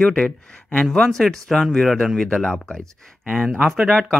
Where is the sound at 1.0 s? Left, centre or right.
Centre.